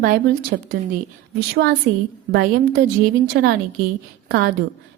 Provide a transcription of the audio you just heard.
Bible చెప్తుంది. విశ్వాసి భయంతో జీవించడానికి కాదు.